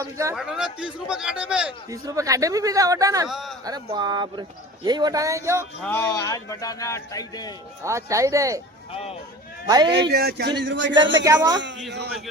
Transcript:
बिका? 30 रुपए काटे पे. 30 रुपए काटे भी बिका वटाना. अरे बाप रे, यही वटाना है क्या? हाँ, आज बटाना टाइट है. हाँ, टाइट है भाई. चिल्लर में क्या भाव? 30 रुपए.